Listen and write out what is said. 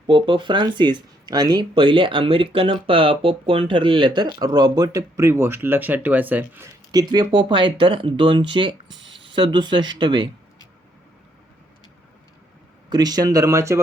Pope Francis. आणि पहिले American pope कोण ठरलेले तर रॉबर्ट प्रिवोस्ट. लक्षात ठेवायचं आहे. कितवे पोप आहेत तर 267वे ख्रिश्चन धर्माचे.